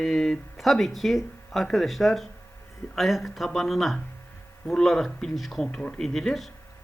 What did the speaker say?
Tabii ki arkadaşlar ayak tabanına vurularak bilinç kontrol edilir.